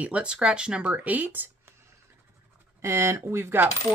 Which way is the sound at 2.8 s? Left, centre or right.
Right.